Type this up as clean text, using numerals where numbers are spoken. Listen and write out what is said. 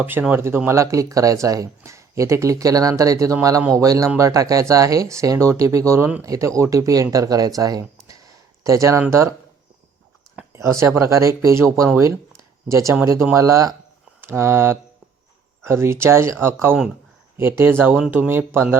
ऑप्शनवरती तुम्हाला क्लिक करायचं आहे. येथे क्लिक केल्यानंतर येथे तुम्हाला मोबाईल नंबर टाकायचा आहे. सेंड OTP करून येथे OTP enter करायचा आहे. त्याच्यानंतर अशा प्रकारे एक पेज ओपन होईल, ज्याच्यामध्ये तुम्हाला रिचार्ज अकाउंट येथे जाऊन तुम्ही 15.